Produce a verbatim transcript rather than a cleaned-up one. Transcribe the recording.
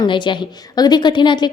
सांगायची आहे. अगदी कठीणातली.